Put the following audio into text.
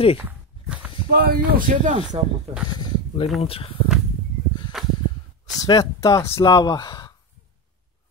Tri. Pa još jedan samo to. Legnu unutra. Sveta Slava.